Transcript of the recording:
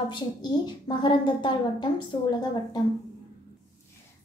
Option இ மகரந்தத்தாள் வட்டம், சூலக வட்டம்.